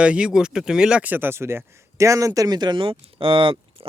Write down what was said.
ही गोष्ट तुम्ही लक्षात असू द्या. त्यानंतर मित्रांनो,